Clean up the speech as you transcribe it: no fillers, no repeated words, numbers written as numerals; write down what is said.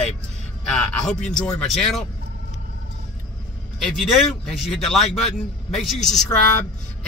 I hope you enjoy my channel. If you do, make sure you hit that like button. Make sure you subscribe.